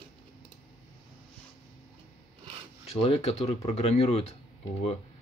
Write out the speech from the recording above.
Человек, который программирует в